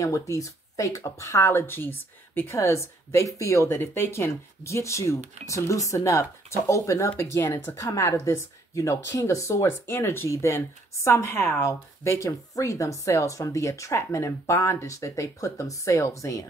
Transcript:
With these fake apologies, because they feel that if they can get you to loosen up, to open up again, and to come out of this, you know, King of Swords energy, then somehow they can free themselves from the entrapment and bondage that they put themselves in.